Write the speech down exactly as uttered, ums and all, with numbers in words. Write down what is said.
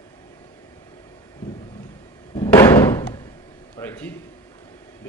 Пройти.